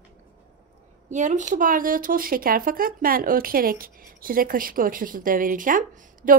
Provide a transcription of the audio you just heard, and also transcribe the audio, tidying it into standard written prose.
Yarım su bardağı toz şeker, fakat ben ölçerek size kaşık ölçüsü de vereceğim. 4